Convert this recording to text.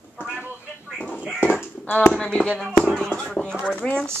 And I'm going to be getting some games for Game Boy Advance.